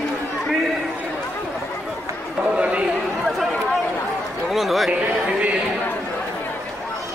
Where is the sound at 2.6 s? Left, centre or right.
Right.